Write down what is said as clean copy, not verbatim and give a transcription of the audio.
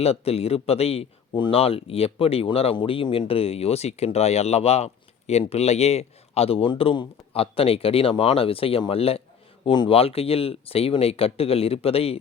இல்லத்தில் இருப்பதை உன்னால் எப்படி உணர முடியும் என்று யோசிக்கின்றாய் அல்லவா? என் பிள்ளையே, அது ஒன்றும் அத்தனை கடினமான விஷயம் அல்ல. உன் வாழ்க்கையில் செய்வினை கட்டுகள் இருப்பதை